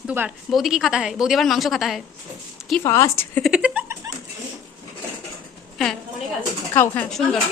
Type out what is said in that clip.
দুবার। বৌদি কি खाता है? বৌদি আবার মাংস खाता है। কি ফাস্ট! হ্যাঁ, খাও। হ্যাঁ, সুন্দর।